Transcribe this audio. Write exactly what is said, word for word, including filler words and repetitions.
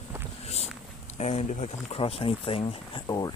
And if I come across anything or